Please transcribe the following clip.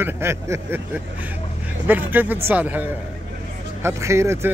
بن فقيه بن صالح. هاد الخيرات.